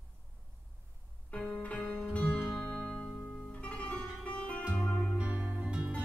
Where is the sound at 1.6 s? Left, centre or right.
Left.